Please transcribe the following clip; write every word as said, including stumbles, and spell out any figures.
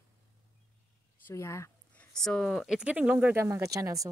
So yeah. So it's getting longer ga mga channel. So.